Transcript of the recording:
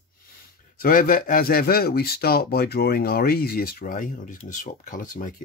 So as ever, we start by drawing our easiest ray. I'm just going to swap colour to make